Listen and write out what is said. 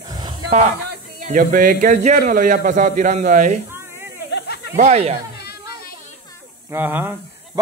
Ah, yo pensé que el yerno lo había pasado tirando ahí. Vaya. Ajá.